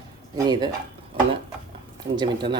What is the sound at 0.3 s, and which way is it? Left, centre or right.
Speech, centre.